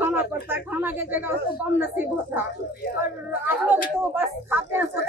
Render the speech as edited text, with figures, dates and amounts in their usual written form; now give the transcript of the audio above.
खाना पड़ता है, खाना के जगह उसको बम नसीब होता है। और आप लोग तो बस खाते हैं।